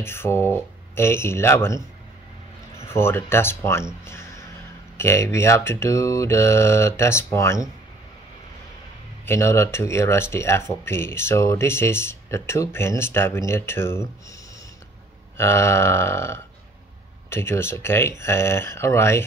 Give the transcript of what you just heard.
For A11 for the test point. Okay, we have to do the test point in order to erase the FOP. So this is the two pins that we need to use. Okay, all right.